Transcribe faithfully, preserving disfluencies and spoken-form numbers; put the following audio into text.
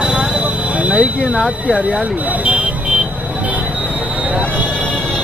नई की नाथ की हरियाली।